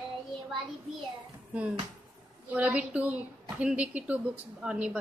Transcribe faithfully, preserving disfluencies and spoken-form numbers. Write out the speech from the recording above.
ये वाली भी है। हम्म और अभी टू हिंदी की टू बुक्स आनी।